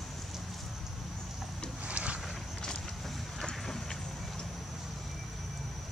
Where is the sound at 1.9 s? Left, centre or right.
Right.